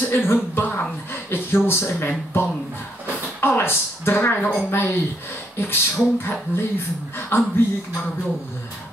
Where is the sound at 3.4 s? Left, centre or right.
Left.